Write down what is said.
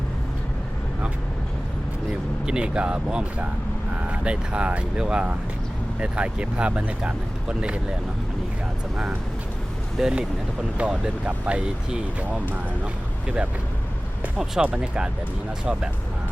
ເນາະ. ນີ້ ກີ້ນີ້ກະບ່າວອ້ອມກະໄດ້ถ่าย ຫຼືວ່າໄດ້ถ่ายเก็บภาพบรรยากาศให้ทุกคนได้เห็นแล้วเนาะ. อันนี้กะจะมาเดินหลิ้นนะทุกคน ก็เดินกลับไปที่บ่าวอ้อมมาเนาะ คือแบบอ้อมชอบบรรยากาศแบบนี้นะ ชอบแบบ